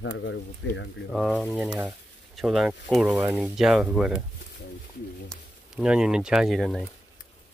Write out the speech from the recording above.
မ့ၢ်န့ၣ် ဆိသးကိၢ်လီၤဝဲနယါဝဲဒီး ညီနုၢ်နယါယံၤဒီးန့ၣ်.